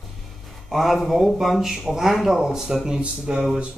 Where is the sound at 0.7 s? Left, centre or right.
Centre.